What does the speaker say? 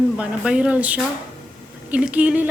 Ba, na viral siya. Kilikili.